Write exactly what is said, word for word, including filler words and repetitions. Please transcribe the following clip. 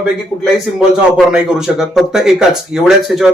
पैकी कुठल्याही सिम्बॉलचा वापर नाही करू शकत, फक्त एकाच एवढ्याच याच्यावर.